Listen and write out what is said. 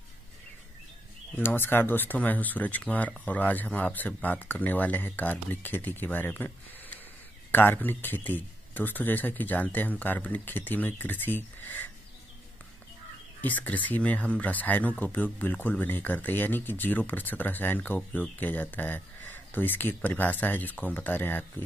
नमस्कार दोस्तों, मैं हूं सूरज कुमार और आज हम आपसे बात करने वाले हैं कार्बनिक खेती के बारे में। कार्बनिक खेती दोस्तों, जैसा कि जानते हैं हम कार्बनिक खेती में इस कृषि में हम रसायनों का उपयोग बिल्कुल भी नहीं करते, यानी कि 0% रसायन का उपयोग किया जाता है। तो इसकी एक परिभाषा है जिसको हम बता रहे हैं आपकी।